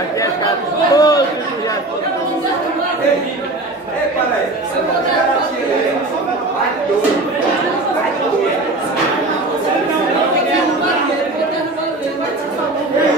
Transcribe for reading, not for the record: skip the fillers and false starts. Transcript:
Aqui é 14 do Riacho. Ei, parei.